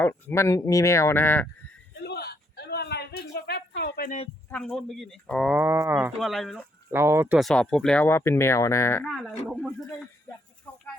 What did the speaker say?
มันมีแมวนะฮะ ไม่รู้อะไรวิ่งแวบๆเข้าไปในทางโน้นเมื่อกี้นี่ อ๋อ ตัวอะไรไม่รู้ เราตรวจสอบพบแล้วว่าเป็นแมวนะฮะ หน้าอะไรลงมันจะได้อยากจะเข้าใกล้